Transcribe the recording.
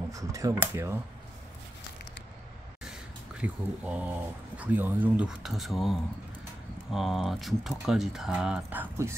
불 태워볼게요. 그리고 불이 어느 정도 붙어서 중턱까지 다 타고 있어요.